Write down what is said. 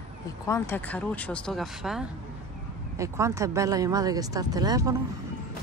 E quanto è caruccio sto caffè. E quanto è bella mia madre che sta al telefono.